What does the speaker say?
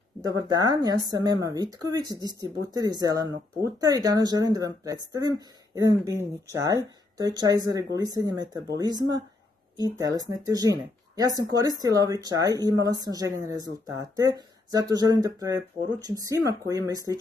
Dobar dan, ja sam Ema Vitković, distributer iz Zelenog puta i danas želim da vam predstavim jedan biljni čaj. To je čaj za regulisanje metabolizma i telesne težine. Ja sam koristila ovaj čaj i imala sam željene rezultate, zato želim da preporučim svima koji imaju slične